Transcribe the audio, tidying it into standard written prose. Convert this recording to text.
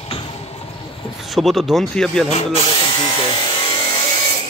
सुबह तो धुंध थी, अभी अल्हम्दुलिल्लाह मौसम ठीक है।